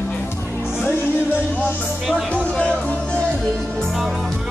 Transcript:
Să iubești făcut de putere.